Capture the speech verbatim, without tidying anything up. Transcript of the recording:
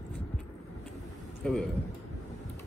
Heavy.